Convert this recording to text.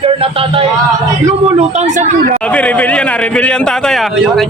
Na tatay, lumulutang sa gulay. Sabi, rebellion ah, rebellion tatay ah.